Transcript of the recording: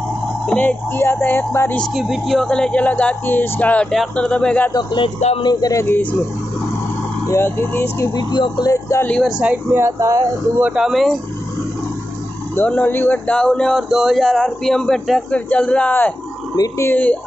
Clutch किया था एक बार, इसकी वीडियो क्लच अलग आती है, इसका ट्रैक्टर दबेगा तो क्लच काम नहीं करेगी इसमें, क्योंकि इसकी वीडियो क्लच का लीवर साइड में आता है कुबोटा में। दोनों लीवर डाउन है और 2000 RPM पे ट्रैक्टर चल रहा है। मिट्टी।